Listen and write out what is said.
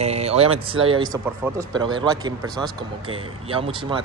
Obviamente sí lo había visto por fotos, pero verlo aquí en persona es como que llama muchísimo la